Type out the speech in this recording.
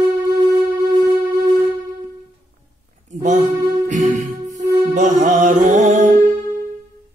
बहारों।